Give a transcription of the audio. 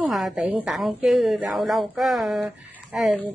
Mà tiện tặng chứ đâu đâu có.